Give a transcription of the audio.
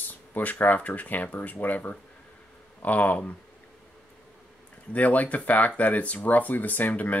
Bushcrafters, campers, whatever. They like the fact that it's roughly the same dimension.